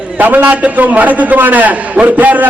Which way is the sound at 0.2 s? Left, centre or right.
Right.